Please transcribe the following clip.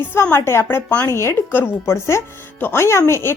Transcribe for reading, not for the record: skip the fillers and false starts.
પીસવા માટે આપણે પાણી એડ કરવું પડશે. તો અહીંયા મેં એક